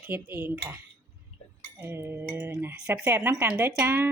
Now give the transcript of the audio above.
เฮ็ดเองค่ะ เออนะแซ่บๆนำกันเด้อจ้า